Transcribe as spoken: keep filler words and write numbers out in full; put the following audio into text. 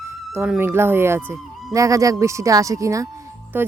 তোমার মেঘলা হয়ে আছে, দেখা যাক বৃষ্টিটা আসে কি না। তো।